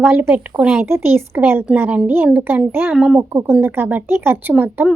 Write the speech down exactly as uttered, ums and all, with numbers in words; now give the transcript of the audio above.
వాళ్ళు పెట్టుకుని అయితే తీసుకువెళ్తున్నారండి. ఎందుకంటే అమ్మ మొక్కుకుంది కాబట్టి ఖర్చు మొత్తం.